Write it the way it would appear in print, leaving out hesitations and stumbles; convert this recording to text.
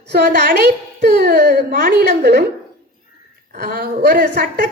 so அந்த அனைத்து மாநிலங்களும் ஒரு சட்ட